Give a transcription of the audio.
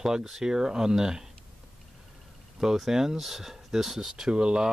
Plugs here on the both ends. This is to allow